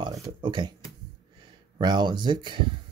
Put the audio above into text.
But okay. Ral Zik.